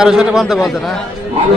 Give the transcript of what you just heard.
1300 টাকা পর্যন্ত বলছে না?